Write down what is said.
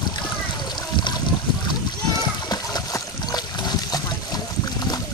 Quite close to him.